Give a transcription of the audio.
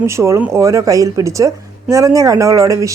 ഷോളും ഓരോ കയ്യിൽ പിടിച്ച് നിറഞ്ഞ കണ്ണുകളോടെ.